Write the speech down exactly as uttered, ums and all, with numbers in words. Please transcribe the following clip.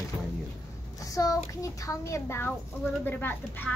So, can you tell me about a little bit about the past?